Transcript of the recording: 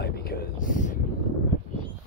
Because.